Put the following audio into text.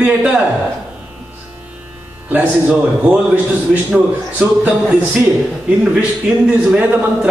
Creator. Class is over. Whole Vishnu Suktam is, see, in this Veda mantra.